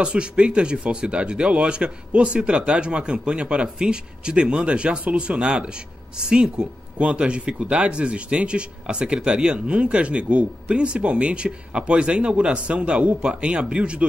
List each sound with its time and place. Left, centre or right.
0.0 s speech: right